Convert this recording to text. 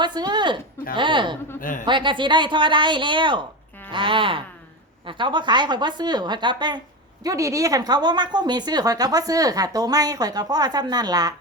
บ่ซื้อ ครับ เออ เออ ข่อยก็สิได้ทอได้แล้ว ค่ะ เขาบ่ขายข่อยบ่ซื้อข่อยก็ไปอยู่ดีๆคันเขาบ่มาคมให้ซื้อข่อยก็บ่ซื้อค่ะโตใหม่ข่อยก็พอซ้ำนั่นล่ะ